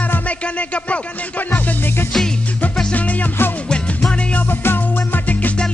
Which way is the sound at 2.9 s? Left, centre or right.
Left.